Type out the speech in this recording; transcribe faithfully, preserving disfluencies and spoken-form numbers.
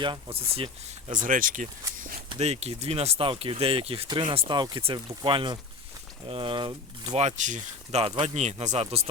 Оце ці з гречки. Деяких дві наставки, деяких три наставки. Це буквально е, два чи да, два дні назад.